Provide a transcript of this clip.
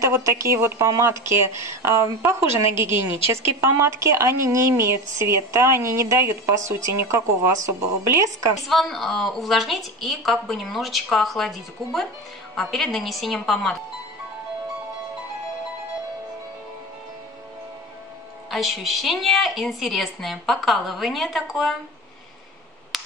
Это вот такие вот помадки, похожи на гигиенические помадки. Они не имеют цвета, они не дают, по сути, никакого особого блеска. Призван увлажнить и как бы немножечко охладить губы перед нанесением помады. Ощущение интересное, покалывание такое.